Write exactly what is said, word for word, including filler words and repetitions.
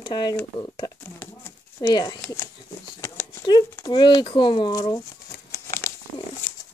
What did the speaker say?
Tide. Yeah, he, it's a really cool model. Yeah.